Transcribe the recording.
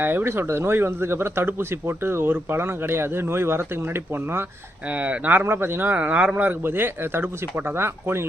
எப்படி சொல்கிறது, நோய் வந்ததுக்கப்புறம் தடுப்பூசி போட்டு ஒரு பலனும் கிடையாது. நோய் வரத்துக்கு முன்னாடி போடணும். நார்மலாக பார்த்தீங்கன்னா நார்மலாக இருக்கும்போதே தடுப்பூசி போட்டால் தான் கோழிங்களுக்கு.